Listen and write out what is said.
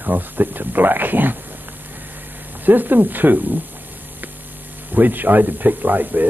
I'll stick to black here. System 2, which I depict like this.